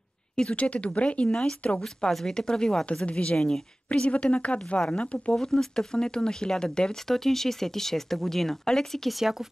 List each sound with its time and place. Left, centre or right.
0.4 s speech: left
1.3 s speech: centre
4.0 s speech: left
5.3 s speech: centre
9.2 s speech: centre